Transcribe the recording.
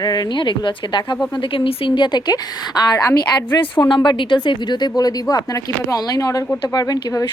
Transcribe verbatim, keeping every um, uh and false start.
নিয়ে। আর এগুলো আজকে দেখাবো আপনাদেরকে মিস ইন্ডিয়া থেকে। আর আমি address, phone number, details এই ভিডিওতেই বলে দিব, আপনারা কীভাবে অনলাইনে অর্ডার করতে পারবেন, কীভাবে।